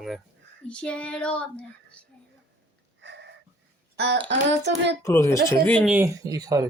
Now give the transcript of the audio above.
Zielone. A to mnie Plus jeszcze Vini i Harry.